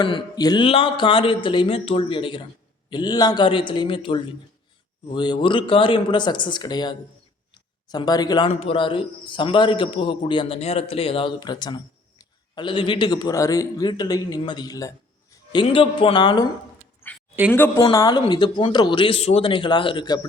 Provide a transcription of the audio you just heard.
எல்லா காரியத்திலையுமே தோல்வி அடைகிறான். எல்லா காரியத்திலையுமே தோல்வி, ஒரு காரியம் கூட சக்ஸஸ் கிடையாது. சம்பாதிக்கலான்னு போகிறாரு, சம்பாதிக்க போகக்கூடிய அந்த நேரத்தில் ஏதாவது பிரச்சனை, அல்லது வீட்டுக்கு போகிறாரு, வீட்டிலையும் நிம்மதி இல்லை. எங்கே போனாலும் இது போன்ற ஒரே சோதனைகளாக இருக்குது.